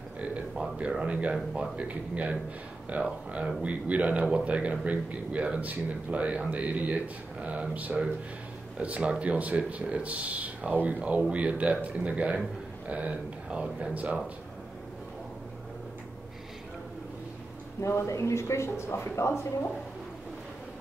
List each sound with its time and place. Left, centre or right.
0.6 s speech: right
1.8 s speech: right
17.7 s speech: left
19.1 s speech: left